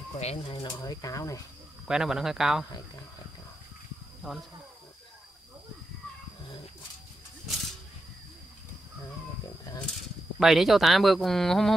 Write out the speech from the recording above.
Quẻ này nó hơi cao này. Quẻ nó vẫn hơi cao. Hơi cao, hơi cao. Đấy. Đấy, kiểm tra. Bảy đấy cho ta bữa cũng hôm.